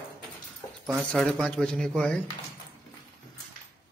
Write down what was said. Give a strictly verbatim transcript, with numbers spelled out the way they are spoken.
पाँच साढ़े पाँच बजने को आए।